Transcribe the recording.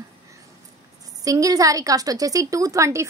Single sari cost వచ్చేసి 220.